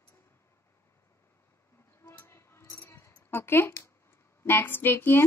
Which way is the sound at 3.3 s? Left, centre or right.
Left.